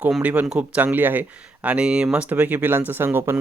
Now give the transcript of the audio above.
कोंबडी पण खूप चांगली आहे आणि मस्तपैकी पिलांचं संगोपन.